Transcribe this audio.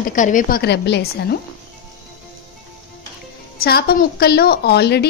కరివేపాకు రెబ్బలు వేసాను. చేప ముక్కల్లో ఆల్రెడీ